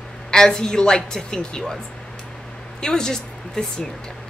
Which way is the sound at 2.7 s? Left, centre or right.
Centre.